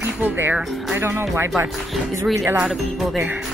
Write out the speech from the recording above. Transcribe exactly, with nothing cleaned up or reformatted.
People there. I don't know why, but it's really a lot of people there.